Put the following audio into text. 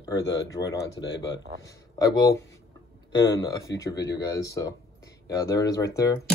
or the Droidon today, but I will in a future video, guys. So yeah, there it is right there.